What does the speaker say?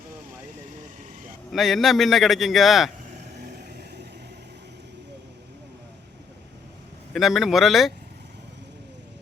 அண்ணா, என்ன மீன் கிடைக்குங்க? என்ன மீன்? முரல்.